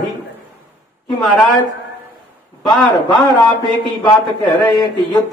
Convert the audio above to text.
कि महाराज बार बार आप एक ही बात कह रहे हैं कि युद्ध।